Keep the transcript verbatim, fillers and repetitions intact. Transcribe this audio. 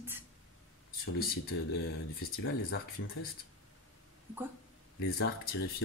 Sur le site de- du festival, les Arcs Film Fest. Quoi? Les arcs.